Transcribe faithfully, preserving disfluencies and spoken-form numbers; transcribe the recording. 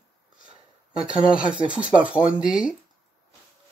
Mein Kanal heißt Fußballfreunde.